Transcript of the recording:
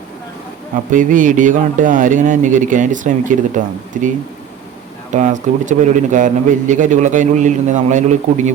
അപ്പോൾ ഈ വീഡിയോ കണ്ടിട്ട് ആരും ഇങ്ങനെ അനുകരിക്കാനായിട്ട് ശ്രമിക്കരുത് കേട്ടോ. ഇത്തിരി ടാസ്ക് പിടിച്ച പരിപാടിയാണ്. കാരണം വലിയ കല്ലുകളൊക്കെ അതിന്റെ ഉള്ളിലിരുന്ന് നമ്മളതിന്റെ ഉള്ളിൽ കുടുങ്ങി.